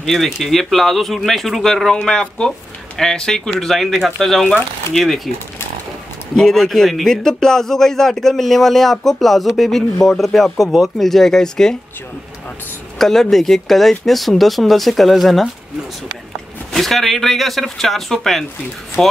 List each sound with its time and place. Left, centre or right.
0.0 s speech: centre
6.3 s speech: centre
13.0 s speech: centre
16.7 s speech: centre
19.0 s speech: centre